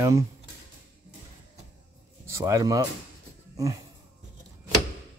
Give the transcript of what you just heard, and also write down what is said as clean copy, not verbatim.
Slide them up.